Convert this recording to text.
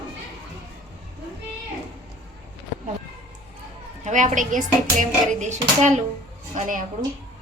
હવે આપણે ગેસની ફ્લેમ કરી દઈશું ચાલુ અને આપણું